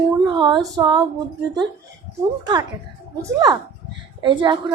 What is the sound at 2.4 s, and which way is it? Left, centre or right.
Speech, centre.